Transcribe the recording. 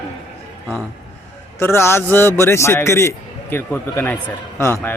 हां, तर आज बरेच शेतकरी किरकोळ पिकं नाही सर. हां.